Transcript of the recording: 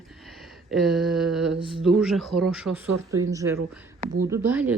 З дуже хорошого сорту інжиру. Буду далі.